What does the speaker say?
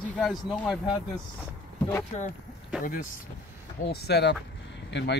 As you guys know, I've had this filter or this whole setup in my